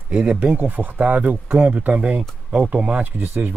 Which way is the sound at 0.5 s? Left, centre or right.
Right.